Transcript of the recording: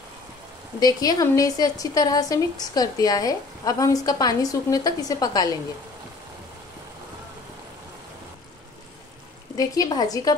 देखिए, हमने इसे अच्छी तरह से मिक्स कर दिया है। अब हम इसका पानी सूखने तक इसे पका लेंगे। देखिए, भाजी का